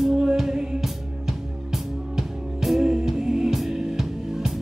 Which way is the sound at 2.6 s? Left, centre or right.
Centre.